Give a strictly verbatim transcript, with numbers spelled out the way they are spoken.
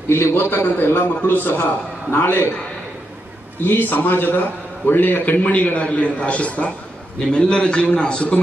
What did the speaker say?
ಇಲ್ಲಿ ಓದ್ತಕ್ಕಂಥ ಎಲ್ಲ ಮಕ್ಕಳು ಸಹ ನಾಳೆ ಈ ಸಮಾಜದ ಒಳ್ಳೆಯ ಕಣ್ಮಣಿಗಳಾಗಲಿ ಅಂತ ಆಶಿಸ್ತಾ, ನಿಮ್ಮೆಲ್ಲರ ಜೀವನ ಸುಖ.